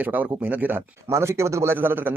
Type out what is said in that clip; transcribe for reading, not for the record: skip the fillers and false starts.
स्वतःवर खूप मेहनत घेत आहात. मानसिकतेबद्दल बोलायचं झालं तर कन्या.